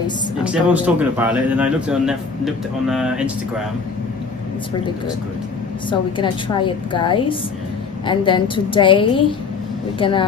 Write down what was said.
Because everyone's talking about it, and then I looked it on Instagram. It's really good. So we're gonna try it, guys. Yeah. And then today we're gonna